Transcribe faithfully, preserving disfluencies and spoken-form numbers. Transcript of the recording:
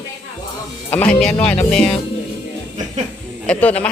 เอามาให้เมียน้อยน้ำแน่ ไอ้ต้นเอามา